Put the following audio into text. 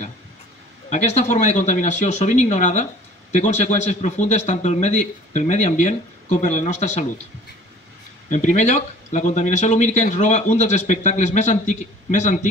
Aquesta forma de contaminació, sovint ignorada, té conseqüències profundes tant pel medi ambient com per la nostra salut. En primer lloc, la contaminació lumínica ens roba un dels espectacles més antics.